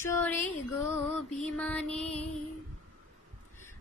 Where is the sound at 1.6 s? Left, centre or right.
Centre.